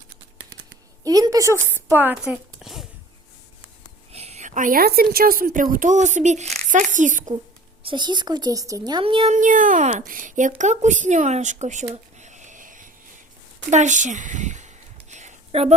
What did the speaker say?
І він пішов спати. А я цим часом приготувала собі сосиску. Сосиска в тесте. Ням-ням-ням. Яка вкусняшка все. Дальше. Робимо.